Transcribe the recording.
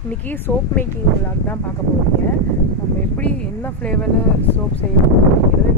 இன்றைக்கி soap making vlog தான் பார்க்க போகிறீங்க. நம்ம எப்படி என்ன ஃப்ளேவரில் சோப் செய்ய போகிறோம் அப்படிங்கிறத.